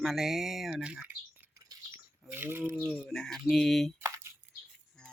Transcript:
มาแล้วนะคะ โอ้นะคะมี